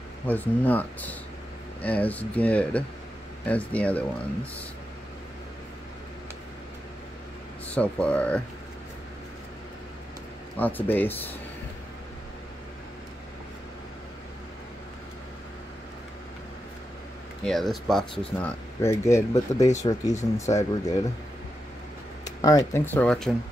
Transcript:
Was not as good as the other ones so far. Lots of base. Yeah, this box was not very good, but the base rookies inside were good. Alright, thanks for watching.